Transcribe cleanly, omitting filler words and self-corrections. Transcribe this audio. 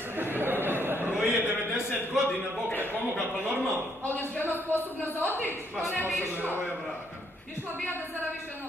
Broji je 90 godina, Bog te pomoga, pa normalno. Ali je žena sposobna za otići, Ma što ne bi išla? sposobna je, ovo je vraga. Išla bi ja da zara više.